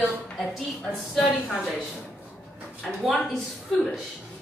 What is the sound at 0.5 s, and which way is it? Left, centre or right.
Speech, centre.